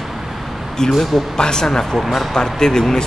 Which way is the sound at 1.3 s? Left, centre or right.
Left.